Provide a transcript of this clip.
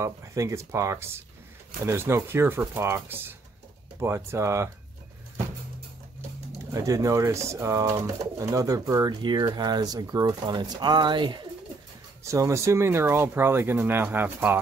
I think it's pox, and there's no cure for pox, but I did notice another bird here has a growth on its eye. So I'm assuming they're all probably going to now have pox.